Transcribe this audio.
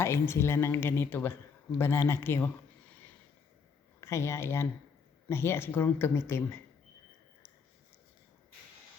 Kain sila ng ganito ba? Banana cue. Kaya yan. Nahiya sigurong tumikim.